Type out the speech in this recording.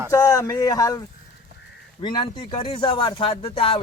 મેં હાલ વિનંતી કરી છે, વરસાદ ત્યાં.